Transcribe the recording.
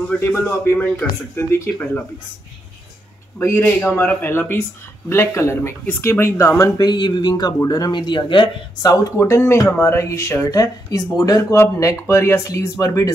Comfortable हो आप payment कर सकते हैं। देखिए पहला पीस भाई रहेगा हमारा पहला piece black colour में। इसके भाई दामन पे ये वीविंग का बॉर्डर हमें दिया गया है। साउथ कॉटन में हमारा ये शर्ट है। इस बॉर्डर को आप नेक पर या स्लीव्स पर भी।